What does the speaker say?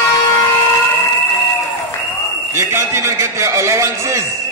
They can't even get their allowances.